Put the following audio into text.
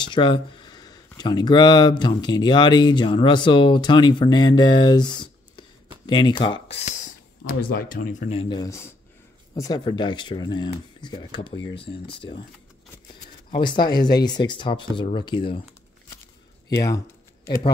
Dykstra, Johnny Grubb, Tom Candiotti, John Russell, Tony Fernandez, Danny Cox. I always liked Tony Fernandez. What's that for Dykstra now? He's got a couple years in still. I always thought his 86 Topps was a rookie, though. Yeah, it probably.